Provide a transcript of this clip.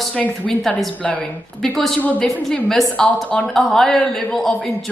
Strength wind that is blowing, because you will definitely miss out on a higher level of enjoyment.